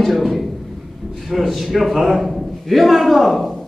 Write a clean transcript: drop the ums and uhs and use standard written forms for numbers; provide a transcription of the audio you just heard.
Чӣ гап, ҳа? Э, мардо.